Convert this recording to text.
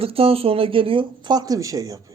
Sonra geliyor farklı bir şey yapıyor.